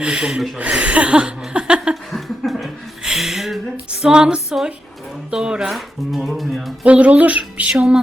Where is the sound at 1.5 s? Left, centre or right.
Centre.